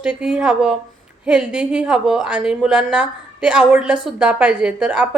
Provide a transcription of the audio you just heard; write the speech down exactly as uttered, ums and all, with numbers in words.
पौष्टिकही हवं, हेल्दीही हवं आणि मुलांना ते आवडलंसुद्धा पाहिजे. तर आपण.